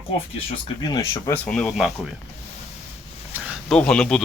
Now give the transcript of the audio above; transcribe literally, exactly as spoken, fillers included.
Парковки, що з кабіною, що без, вони однакові. Довго не буду.